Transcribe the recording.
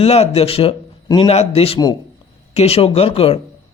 जिल्हा अध्यक्ष निनाद देशमुख, केशव गरकळ.